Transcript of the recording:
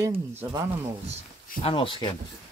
Skins of animals. Animal skin.